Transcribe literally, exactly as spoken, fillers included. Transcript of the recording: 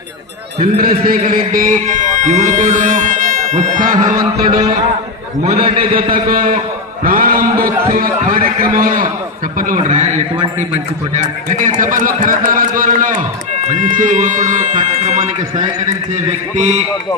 చంద్రశేఖర్ రెడ్డి యువకుడు, ఉత్సాహవంతుడు. మొదటి జతకు ప్రారంభోత్సవ కార్యక్రమంలో చప్పట్లు కొట్టరా? ఎటువంటి మంచి పోటీ, గట్టిగా చప్పట్లు కరతాళ ధ్వనులు. మంచి యువకుడు, కార్యక్రమానికి సహకరించే వ్యక్తి.